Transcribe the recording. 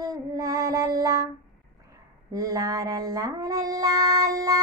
La la la la la la la la.